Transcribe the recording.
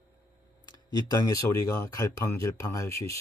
이 땅에서 우리가 갈팡질팡할 수 있습니다.